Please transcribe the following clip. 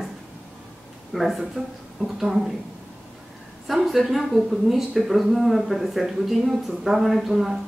Месецът октомври. Само след няколко дни ще празнуваме 50 години от създаването на